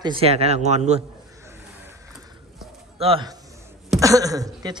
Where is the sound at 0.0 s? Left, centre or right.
Right.